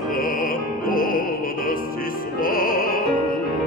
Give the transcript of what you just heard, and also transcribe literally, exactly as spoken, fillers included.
Молодость и славу.